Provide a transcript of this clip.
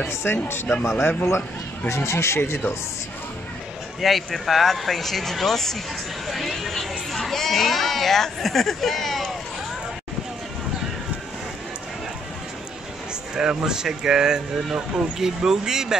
Maleficent, da Malévola, pra gente encher de doce. E aí, preparado pra encher de doce? Sim? Yeah? Estamos chegando no Oogie Boogie.